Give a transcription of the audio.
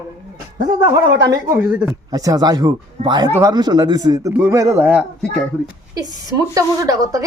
যা, যা, ফটাফট, আমি অফিসে যেতেছি। আচ্ছা যাই হোক, ভাই তো পারমিশন না দিছে, তো দূর মেরে যায় ঠিক আছে। ইস, মুটটা মুটটা করতে।